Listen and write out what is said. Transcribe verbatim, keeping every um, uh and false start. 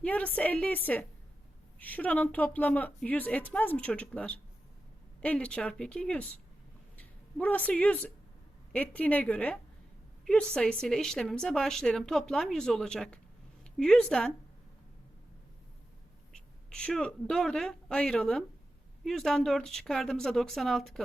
Yarısı elli ise şuranın toplamı yüz etmez mi çocuklar? elli çarpı iki yüz. Burası yüz ettiğine göre yüz sayısıyla işlemimize başlayalım. Toplam yüz olacak. yüzden şu dördü ayıralım. yüzden dördü çıkardığımızda doksan altı kalır.